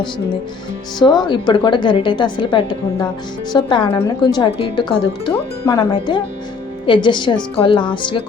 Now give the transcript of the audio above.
వస్తుంది. సో ఇప్పుడు కూడా గరిటె అయితే అసలు పెట్టకుండా సో ప్యానంని కొంచెం అటు ఇటు కదుపుతూ మనమైతే అడ్జస్ట్ చేసుకోవాలి. లాస్ట్గా.